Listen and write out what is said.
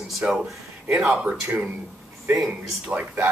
And so inopportune things like that.